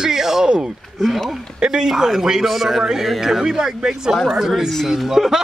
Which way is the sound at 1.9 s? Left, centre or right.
Centre.